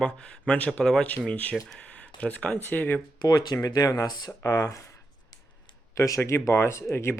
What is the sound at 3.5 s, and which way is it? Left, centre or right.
Speech, left.